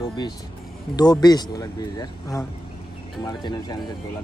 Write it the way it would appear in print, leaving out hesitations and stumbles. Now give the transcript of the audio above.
220। 220। 2,20,000। हाँ। तुम्हारे चैनल से आने से 2 लाख।